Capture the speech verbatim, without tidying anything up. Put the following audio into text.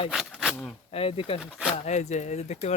এইদিকে এই যে এই যে দেখতে।